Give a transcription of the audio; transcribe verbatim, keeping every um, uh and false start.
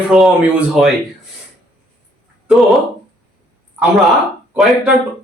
From use হয়। তো আমরা কয়েকটা।